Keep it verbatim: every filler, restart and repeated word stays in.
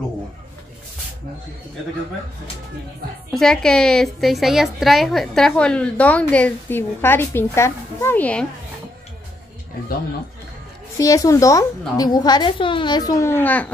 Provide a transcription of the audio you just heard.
O sea que este Isaías trajo, trajo el don de dibujar y pintar. Está bien. El don, ¿no? Sí, es un don. No. Dibujar es un, es un,